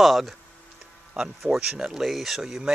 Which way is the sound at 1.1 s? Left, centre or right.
Centre.